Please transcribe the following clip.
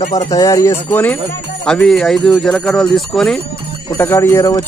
తయారు చేసుకొని అవి 5 జలకడవలు తీసుకొని పుట్టకాడి ఏరవచ్చు.